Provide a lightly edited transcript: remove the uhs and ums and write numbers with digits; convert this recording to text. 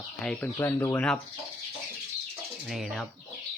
ให้เพื่อนๆดูนะครับ นี่นะครับ